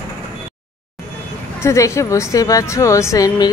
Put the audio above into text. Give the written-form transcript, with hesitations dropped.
তো দেখে বুঝতেই পারছো সেন্ট।